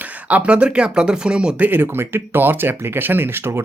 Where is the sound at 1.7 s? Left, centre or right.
Right.